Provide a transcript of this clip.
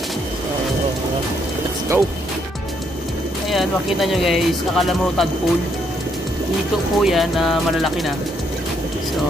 So, let's go! Ayan, makita nyo guys, akala mo tadpole. Hito po yan na malalaki na. So,